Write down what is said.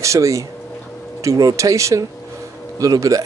Actually do rotation, a little bit of